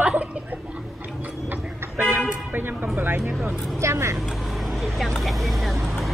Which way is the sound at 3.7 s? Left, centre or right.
Right.